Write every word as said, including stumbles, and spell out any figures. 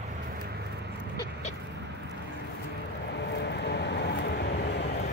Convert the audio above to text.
(no speech)